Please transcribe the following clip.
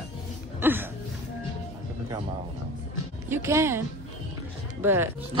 Yeah. I can pick out my own outfit. You can, but.